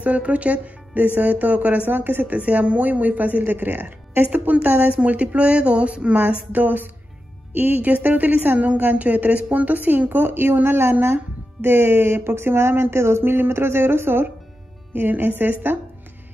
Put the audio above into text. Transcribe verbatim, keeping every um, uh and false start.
Del crochet. Deseo de todo corazón que se te sea muy muy fácil de crear. Esta puntada es múltiplo de dos más dos y yo estaré utilizando un gancho de tres punto cinco y una lana de aproximadamente dos milímetros de grosor. Miren, es esta.